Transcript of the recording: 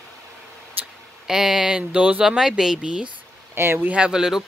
And those are my babies. And we have a little